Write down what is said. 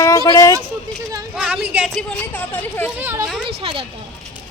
করে। আমি গেছি বলে তাড়াতাড়ি হয়েছে। তুমি ওরকমই সাজাতো।